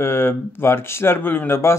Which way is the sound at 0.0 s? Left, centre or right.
Left.